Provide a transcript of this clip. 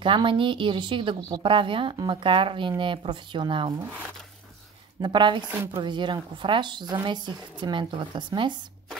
Камъни и реших да го поправя, макар и не професионално. Направих си импровизиран кофраж, замесих циментовата смес.